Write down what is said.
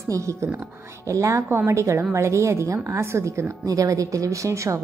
സ്നേഹിക്കുന്നു. എല്ലാ കോമഡികളും വളരെയധികം ആസ്വദിക്കുന്നു. നിരവധി ടെലിവിഷൻ ഷോകൾ.